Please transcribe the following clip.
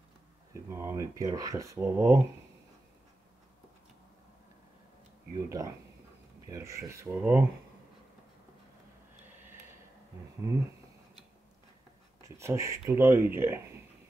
Chyba mamy pierwsze słowo. Juda. Pierwsze słowo. Czy coś tu dojdzie?